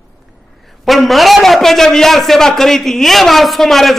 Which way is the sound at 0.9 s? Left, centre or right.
Centre.